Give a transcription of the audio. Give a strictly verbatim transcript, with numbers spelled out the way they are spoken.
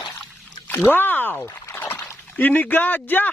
Wow, ini gajah.